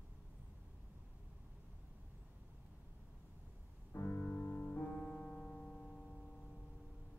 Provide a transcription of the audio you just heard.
(no speech)